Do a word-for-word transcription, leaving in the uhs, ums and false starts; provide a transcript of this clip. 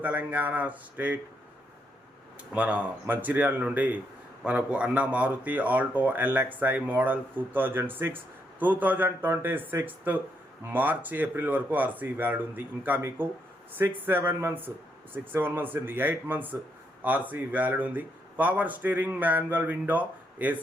Telangana state మన మంచిర్యాల నుండి మనకు అన్న Maruti Alto L X I model two thousand six two thousand twenty sixth March April వరకు RC valid ఉంది. ఇంకా మీకు six seven months six seven months ఉంది, eight months RC valid ఉంది. Power steering, manual window, A C.